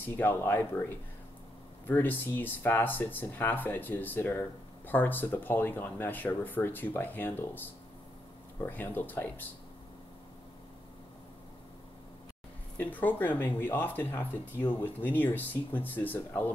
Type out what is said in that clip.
CGAL library. Vertices, facets, and half edges that are parts of the polygon mesh are referred to by handles or handle types. In programming, we often have to deal with linear sequences of